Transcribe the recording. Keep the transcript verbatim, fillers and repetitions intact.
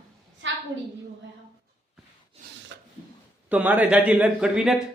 સાકુડી જેવો હે હાવ. તો મારે જાજી લપ કરવી નથી.